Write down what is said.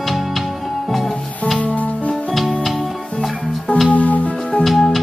(no speech)